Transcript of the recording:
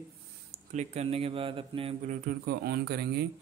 Click करने के बाद अपने ब्लूटूथ को ऑन करेंगे।